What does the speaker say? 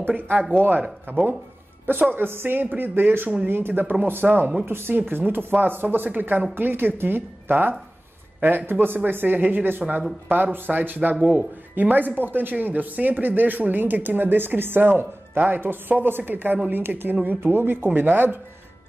Compre agora, tá bom? Pessoal, eu sempre deixo um link da promoção, muito simples, muito fácil, só você clicar no clique aqui, tá? Que você vai ser redirecionado para o site da Gol. E mais importante ainda, eu sempre deixo o link aqui na descrição, tá? Então é só você clicar no link aqui no YouTube, combinado?